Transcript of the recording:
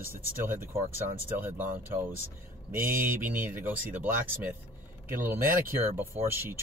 That still had the corks on, still had long toes, maybe needed to go see the blacksmith, get a little manicure before she